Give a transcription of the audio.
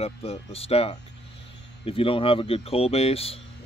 Up the stack. If you don't have a good coal base,